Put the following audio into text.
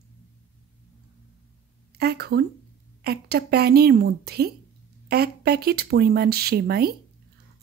এখন একটা প্যানের মধ্যে এক প্যাকেট পরিমাণ সেমাই।